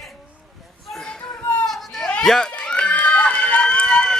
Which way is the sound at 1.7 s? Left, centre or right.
Centre.